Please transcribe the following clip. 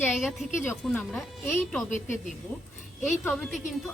জায়গা থেকে যখন আমরা এই টবেতে দেব, এই টবেতে কিন্তু